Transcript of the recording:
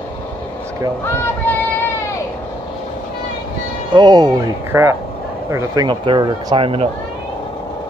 Skeleton. Holy crap. There's a thing up there where they're climbing up.